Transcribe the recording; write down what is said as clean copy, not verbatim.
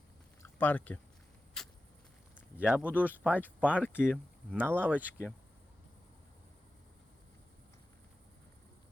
В парке. Я буду спать в парке, на лавочке.